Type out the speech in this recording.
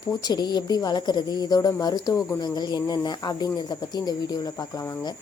பூச்செடி எப்படி வளர்க்குறது, இதோட மருத்துவ குணங்கள் என்னென்ன அப்படிங்கிறத பற்றி இந்த வீடியோவில் பார்க்கலாம் வாங்க.